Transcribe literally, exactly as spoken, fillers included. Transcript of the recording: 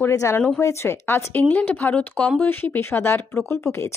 করে জানানো হয়েছে, আজ ইংল্যান্ড ভারত কম বয়সী পেশাদার প্রকল্পকে।